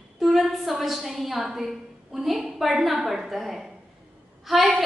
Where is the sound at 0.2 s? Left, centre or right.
Centre.